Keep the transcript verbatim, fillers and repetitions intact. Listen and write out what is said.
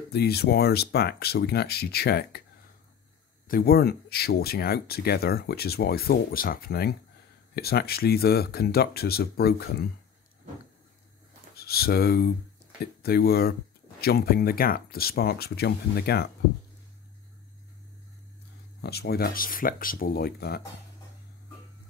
These wires back so we can actually check. They weren't shorting out together, which is what I thought was happening. It's actually the conductors have broken, so it, they were jumping the gap. The sparks were jumping the gap. That's why that's flexible like that.